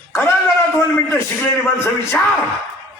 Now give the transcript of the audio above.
करा जरा 2 मिनिटं शिकलेली माणसं विचार.